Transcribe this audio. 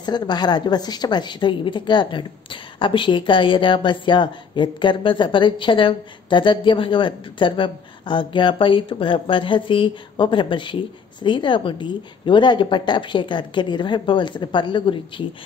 దశరథ మహారాజు వశిష్ఠ మహర్షితో ఈ విధంగా అన్నాడు. అభిషేకాయ రామస్య యత్కర్మ సపరిచ్ఛదం తదద్య భగవన్ సర్వం ఆజ్ఞాపయితుమర్హసి. ఓ బ్రహ్మర్షి, శ్రీరాముడిని యువరాజు పట్టాభిషేకానికి నిర్వహింపవలసిన పనుల గురించి